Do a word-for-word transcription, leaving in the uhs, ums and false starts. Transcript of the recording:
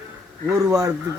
ஒரு வாரத்துக்கு.